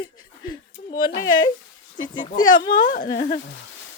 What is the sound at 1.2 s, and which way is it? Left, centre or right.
Speech, centre.